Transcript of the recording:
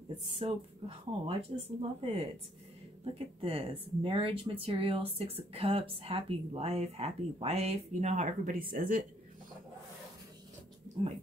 It's so, oh, I just love it. Look at this. Marriage material, Six of Cups, happy life, happy wife. You know how everybody says it? Oh my